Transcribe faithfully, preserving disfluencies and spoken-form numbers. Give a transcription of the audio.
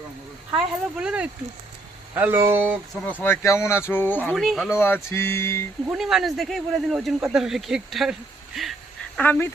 Hi hello বলে দাও একটু। হ্যালো, তোমরা সবাই কেমন আছো? আমি গুণী। ভালো আছি। গুণী মানুষ দেখেই বলে দিল ওজন কত হবে কেকটার। আমি।